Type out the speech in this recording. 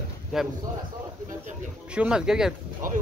Gel. Bir şey olmaz, gel gel.